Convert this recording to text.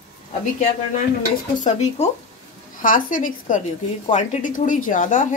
अभी क्या करना है, हमें इसको सभी को हाथ से मिक्स कर रही हूँ क्योंकि क्वांटिटी थोड़ी ज़्यादा है।